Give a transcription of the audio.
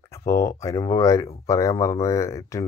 അപ്പോൾ അതിന് മുമ്പ് കാര്യം പറയാൻ മറന്നിട്ടുണ്ട്.